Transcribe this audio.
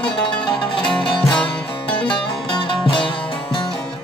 (no speech)